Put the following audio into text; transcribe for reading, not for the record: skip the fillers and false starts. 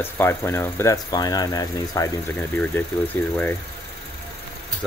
5.0, but that's fine. I imagine these high beams are going to be ridiculous either way. So.